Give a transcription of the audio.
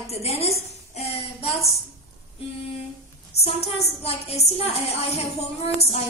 The Deniz, but sometimes like Esila, I have homeworks, I